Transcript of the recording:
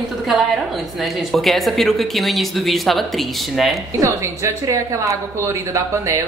Do que ela era antes, né, gente? Porque essa peruca aqui no início do vídeo tava triste, né? Então, gente, já tirei aquela água colorida da panela.